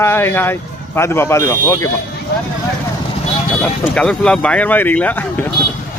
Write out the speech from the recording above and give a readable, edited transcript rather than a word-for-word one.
Hi hi, பாத்துப்பா பாத்துப்பா, ஓகேப்பா. கலர்ஃபுல்லாக பயங்கரமாக இருக்கிறீங்களா?